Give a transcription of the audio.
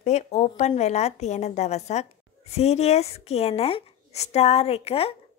Open වෙලා තියෙන දවසක්. සීරියස් කියන ස්ටාර් එක.